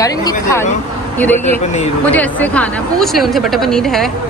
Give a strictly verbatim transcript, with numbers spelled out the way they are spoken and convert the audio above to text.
यार इनकी थाली ये देखिए, मुझे ऐसे खाना, पूछ ले उनसे बटर पनीर है।